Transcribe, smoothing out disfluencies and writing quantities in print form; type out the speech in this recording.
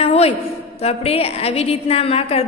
હોય તો આપણે આવી રીતના આમ આકાર.